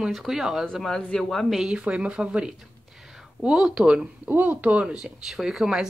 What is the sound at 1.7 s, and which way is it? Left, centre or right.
Speech, right.